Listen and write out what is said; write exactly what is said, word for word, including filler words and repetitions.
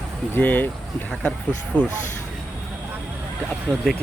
যে ঢাকার ফুসফুস আপনারা দেখলে।